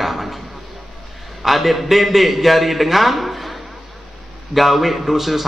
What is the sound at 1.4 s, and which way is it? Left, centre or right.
A man's voice, centre.